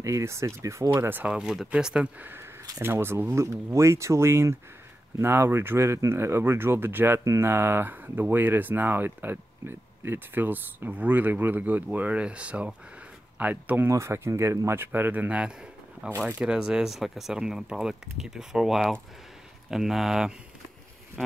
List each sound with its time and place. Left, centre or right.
0.0 s speech: right
1.2 s speech: centre
2.1 s speech: right
13.8 s speech: right
14.9 s speech: right; by 20.3 s centre